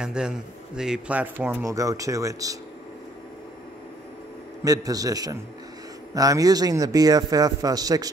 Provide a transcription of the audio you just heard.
And then the platform will go to its mid position. Now I'm using the BFF 6.